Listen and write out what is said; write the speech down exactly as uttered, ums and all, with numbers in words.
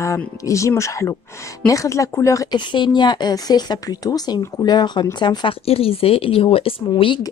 يجي مش حلو. ناخذ la couleur الثانية، الثالثة plutôt، c'est une couleur نتاع fard irisé اللي هو اسمه ويج.